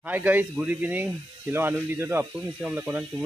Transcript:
Hi guys, good evening. Silo anu video do appíng Mising lékodan.